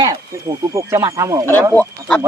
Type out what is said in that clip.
તું ખોટું ટોક છે માથામાં. અરે.